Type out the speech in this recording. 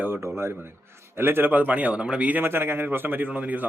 കേട്ടോ, ഉള്ള കാര്യം പറഞ്ഞു. അല്ലെങ്കിൽ ചിലപ്പോൾ അത് പണിയാവും. നമ്മുടെ VJ മച്ചാനൊക്കെ അങ്ങനെ പ്രശ്നം പറ്റിയിട്ടുണ്ടോ എന്ന് എനിക്ക്.